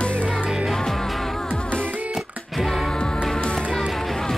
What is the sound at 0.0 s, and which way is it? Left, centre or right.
Music, centre.